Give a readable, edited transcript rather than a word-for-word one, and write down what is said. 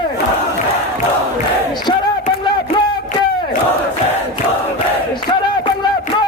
সারা বাংলা ব্লকে, সারা বাংলা।